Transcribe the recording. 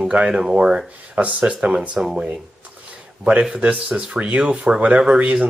Guide them or assist them in some way. But if this is for you, for whatever reason,